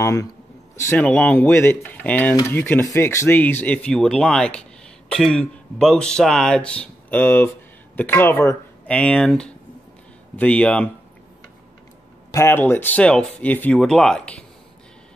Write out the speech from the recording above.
sent along with it, and you can affix these if you would like to both sides of the cover and the paddle itself if you would like.